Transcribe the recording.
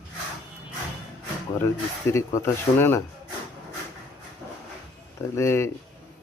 ঘরের স্ত্রীর কথা শুনে না, তাহলে।